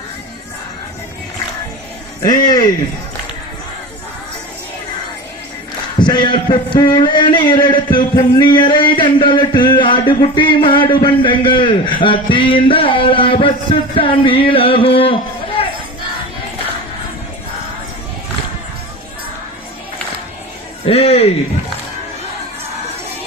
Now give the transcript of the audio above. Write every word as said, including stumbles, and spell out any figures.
ஏய் செயற்புத்தூளே நீரெடுத்து புண்ணியரை தண்டலிட்டு ஆடுகுட்டி மாடு பண்டங்கள் தீந்தால் ஆபத்து தான் வீழகும். ஏய்.